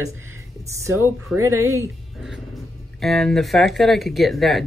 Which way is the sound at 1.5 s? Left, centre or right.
Right.